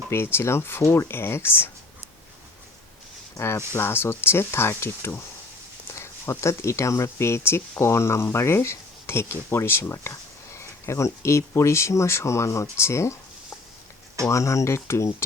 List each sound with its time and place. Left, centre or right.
0.1 s speech: left
3.3 s speech: left
5.9 s a sound: left
6.4 s speech: left
14.3 s speech: left